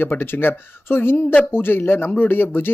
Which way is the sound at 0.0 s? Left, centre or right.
Left.